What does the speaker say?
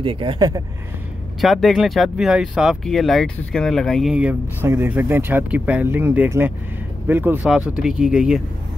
देखा है। छत देख लें, छत भी सारी साफ़ की है, लाइट्स इसके अंदर लगाई हैं, ये जिस तरह देख सकते हैं। छत की पैनलिंग देख लें, बिल्कुल साफ़ सुथरी की गई है।